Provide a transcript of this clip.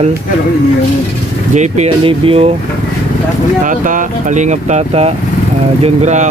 JP Alivio, Tata, Kalingap Tata, John Graham.